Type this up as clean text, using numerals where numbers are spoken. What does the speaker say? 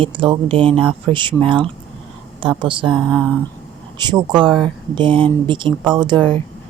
Itlog, then fresh milk, tapos sugar, then baking powder.